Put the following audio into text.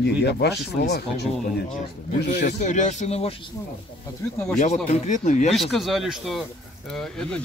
Не, я ваши слова хочу понять честно. Вы же сейчас. Это реакция на ваши слова. Ответ на ваши Я вот слова. Вы конкретно, я сказали, что это.